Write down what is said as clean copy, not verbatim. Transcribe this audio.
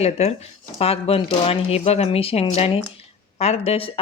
तर पाक बनतो. आणि हे बघा, मी शेंगदाणे अर्ध.